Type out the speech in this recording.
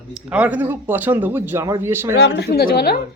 আমার কিন্তু খুব পছন্দ, বুঝছো? আমার বিয়ের সময় রংটা সুন্দর হয়েছে বলো?